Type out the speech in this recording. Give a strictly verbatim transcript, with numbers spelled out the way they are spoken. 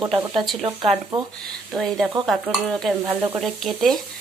গোটা গোটা ছিল, কাটবো। তো এই দেখো, কাঁকরোলগুলোকে আমি ভালো করে কেটে।